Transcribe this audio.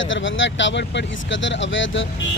Darbhanga tower पर इस कदर अवैध।